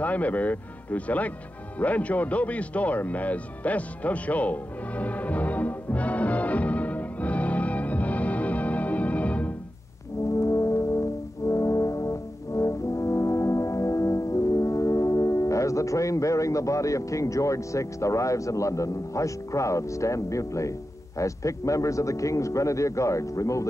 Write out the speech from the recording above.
Time ever to select Rancho Adobe Storm as best of show. As the train bearing the body of King George VI arrives in London, hushed crowds stand mutely as picked members of the King's Grenadier Guards remove the